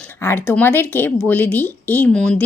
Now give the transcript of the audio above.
আর তোমাদেরকে বলে দিই, এই মন্দির।